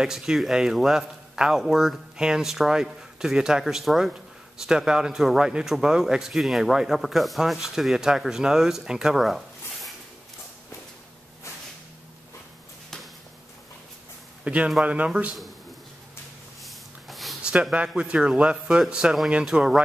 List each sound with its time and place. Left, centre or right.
0.0 s a man's voice: centre
14.4 s a man's voice: centre
16.6 s snort: centre
17.4 s a man's voice: centre